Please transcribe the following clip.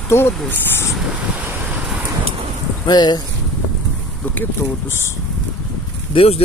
Todos. É, do que todos. Deus deu.